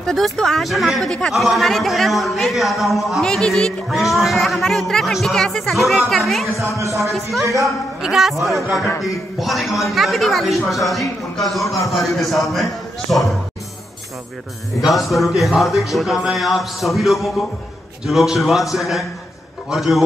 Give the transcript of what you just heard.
तो दोस्तों आज हम आपको दिखाते हैं हमारे देहरादून में नेगी जी और हमारे उत्तराखंडी कैसे सेलिब्रेट कर रहे हैं इसको, इगास को। उत्तराखंड की बहुत ही कमाल की हैप्पी दिवाली। रेशमा शाह जी, उनका जोरदार तालियों के साथ में स्वागत। इगास पर्व के हार्दिक शुभकामनाएं आप सभी लोगों को, जो लोग शुरुआत से हैं और जो।